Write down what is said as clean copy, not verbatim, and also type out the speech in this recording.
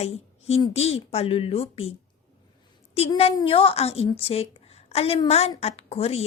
Hindi palulupig. Tignan niyo ang Intsik, Aleman at Korea.